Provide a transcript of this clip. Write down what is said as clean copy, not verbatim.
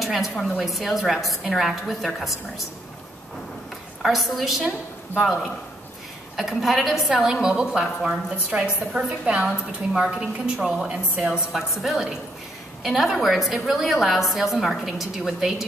Transform the way sales reps interact with their customers. Our solution, Voly, a competitive selling mobile platform that strikes the perfect balance between marketing control and sales flexibility. In other words, it really allows sales and marketing to do what they do.